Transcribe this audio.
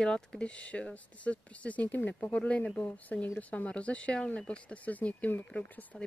Dělat, když jste se prostě s někým nepohodli, nebo se někdo s váma rozešel, nebo jste se s někým opravdu přestali.